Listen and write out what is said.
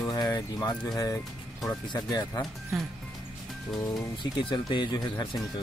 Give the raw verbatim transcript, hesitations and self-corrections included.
जो है दिमाग जो है थोड़ा खिसक गया था, तो उसी के चलते जो है घर से निकल।